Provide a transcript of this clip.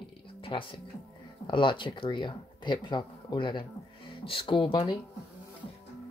Classic. I like Chikorita, Piplup, all of them. Scorbunny.